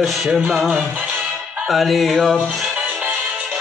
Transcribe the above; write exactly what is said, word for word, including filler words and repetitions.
Chemin. Allez hop.